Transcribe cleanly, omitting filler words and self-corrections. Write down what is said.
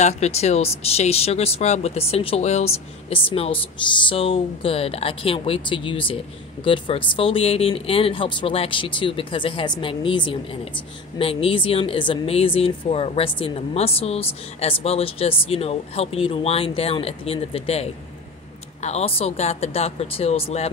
Dr. Teal's Shea Sugar Scrub with essential oils. It smells so good. I can't wait to use it. Good for exfoliating, and it helps relax you too because it has magnesium in it. Magnesium is amazing for resting the muscles as well as just, you know, helping you to wind down at the end of the day. I also got the Dr. Teal's Lab.